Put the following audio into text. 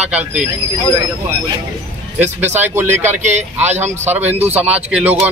करते हैं। इस विषय को लेकर के आज हम सर्व हिंदू समाज के लोगों।